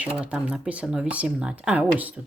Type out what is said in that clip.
Там написано 18. А, ось тут.